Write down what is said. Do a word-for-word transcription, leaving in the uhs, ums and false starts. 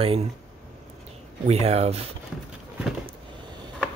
We have.